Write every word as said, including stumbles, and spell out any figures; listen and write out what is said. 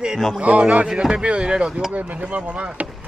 No, no, si no te pido dinero, digo que me temo algo más.